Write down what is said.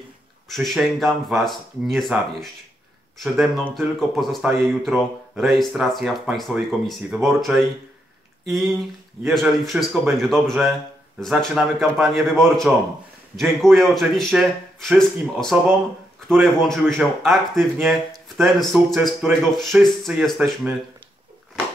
Przysięgam Was nie zawieść. Przede mną tylko pozostaje jutro rejestracja w Państwowej Komisji Wyborczej i jeżeli wszystko będzie dobrze, zaczynamy kampanię wyborczą. Dziękuję oczywiście wszystkim osobom, które włączyły się aktywnie w ten sukces, którego wszyscy jesteśmy.